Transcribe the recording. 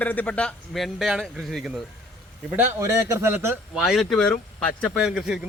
ഇനത്തിൽപ്പെട്ട വെണ്ടയാണ് കൃഷി ചെയ്തിരിക്കുന്നത്. ഇവിടെ 1 ഏക്കർ സ്ഥലത്ത് വയലറ്റ് പയറും പച്ചപ്പയറും കൃഷി ചെയ്തിരിക്കുന്നു.